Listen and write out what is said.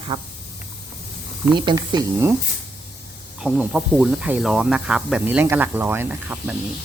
ครับ นี่เป็นสิงห์ ของหลวงพ่อพูนและไผ่ล้อมนะครับ แบบนี้เล่นกันหลักร้อยนะครับ แบบนี้